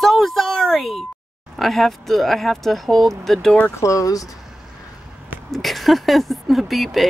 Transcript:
So sorry. I have to hold the door closed because the beeping.